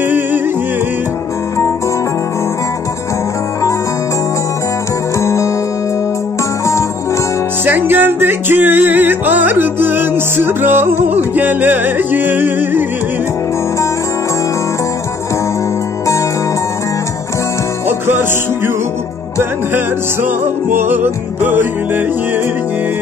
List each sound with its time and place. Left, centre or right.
5.2 s music: left
7.6 s music: right
17.8 s music: right
20.7 s music: right